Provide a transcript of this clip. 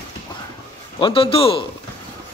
One, two, two.